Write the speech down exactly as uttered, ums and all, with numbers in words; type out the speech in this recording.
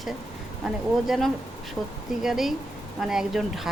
মানে ও যেন সত্যিকারেই মানে একজন।